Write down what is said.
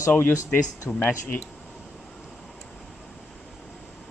Also use this to match it.